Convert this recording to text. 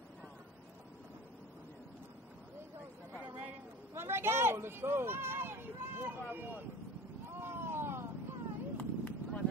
Come on, Reagan! Let's go. 4-5-1.